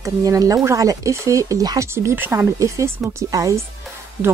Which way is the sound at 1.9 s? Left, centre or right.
Right.